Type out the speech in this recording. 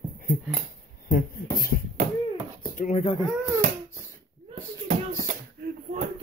Oh my god, guys. Nothing else. One.